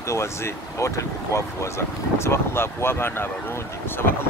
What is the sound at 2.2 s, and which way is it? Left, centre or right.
Speech, left.